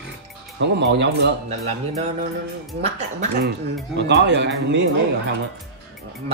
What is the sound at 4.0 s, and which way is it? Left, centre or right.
Speech, right.